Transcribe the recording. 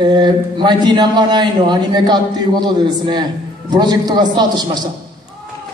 マイティナンバーナインのアニメ化っていうことでですね、プロジェクトがスタートしました。